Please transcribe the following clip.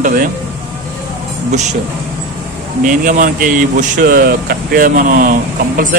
ఉంటుంది బుష్. మెయిన్గా మనకి ఈ బుష్ కరెక్ట్గా మనం కంపల్సరీ.